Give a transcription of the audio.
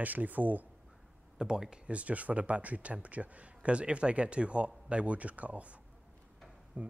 Actually for the bike, it's just for the battery temperature, because if they get too hot, they will just cut off.